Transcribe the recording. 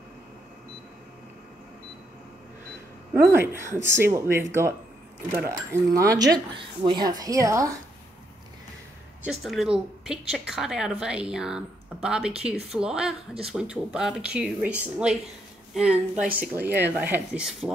Right, let's see what we've got. We've got to enlarge it. We have here just a little picture cut out of a barbecue flyer. I just went to a barbecue recently, and basically, yeah, they had this flyer.